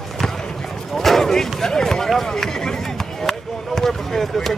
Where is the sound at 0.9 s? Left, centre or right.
Centre.